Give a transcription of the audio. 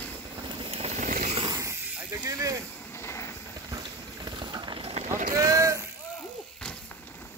היידה גילי!